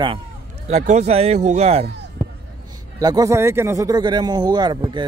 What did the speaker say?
La cosa es jugar. La cosa es que nosotros queremos jugar porque